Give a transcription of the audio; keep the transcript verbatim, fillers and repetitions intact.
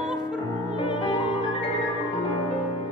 Froh.